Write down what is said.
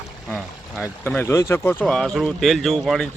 હા, આ તમે જોઈ શકો છો, આશરું તેલ જેવું પાણી.